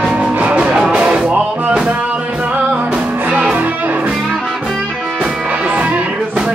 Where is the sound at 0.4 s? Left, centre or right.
Right.